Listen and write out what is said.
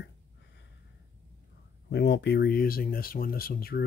We won't be reusing this one. This one's